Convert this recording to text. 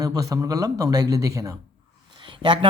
উপস্থাপন করলাম, তোমরা এগুলি দেখে নাও। এক।